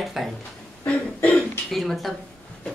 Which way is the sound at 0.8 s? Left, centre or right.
Left.